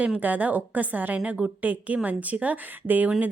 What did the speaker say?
కదా, ఒక్కసారైనా గుట్టెక్కి మంచిగా దేవుణ్ణి.